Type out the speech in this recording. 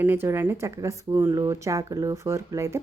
అన్నీ చూడండి, చక్కగా స్పూన్లు, చాకులు, ఫోర్కులు అయితే.